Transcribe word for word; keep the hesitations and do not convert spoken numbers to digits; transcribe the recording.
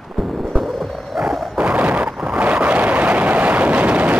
(no speech)